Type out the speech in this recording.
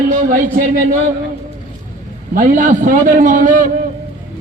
Vice chairman, మహిళా సోదరిమణులు.